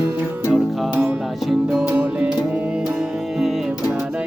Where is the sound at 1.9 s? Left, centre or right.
Centre.